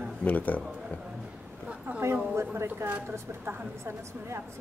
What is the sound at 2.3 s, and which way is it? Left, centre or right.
A woman's voice, right.